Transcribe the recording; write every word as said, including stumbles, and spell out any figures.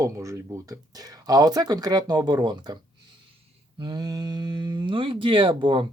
Можуть бути. А оце конкретно оборонка. М, Ну і Гебо.